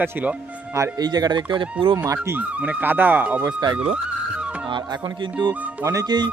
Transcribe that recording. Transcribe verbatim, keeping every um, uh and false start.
ছিল। আর এই জায়গাটা দেখতে পাচ্ছি পুরো মাটি, মানে কাদা অবস্থা এগুলো। আর এখন কিন্তু অনেকেই।